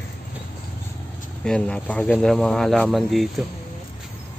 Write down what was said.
Yan, napakaganda ng mga halaman dito.